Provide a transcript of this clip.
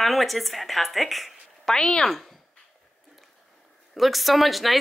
Which is fantastic. Bam! It looks so much nicer.